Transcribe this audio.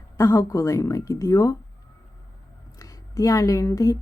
Daha kolayıma gidiyor. Diğerlerini de hep